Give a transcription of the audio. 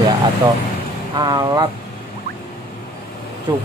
Ya, atau alat.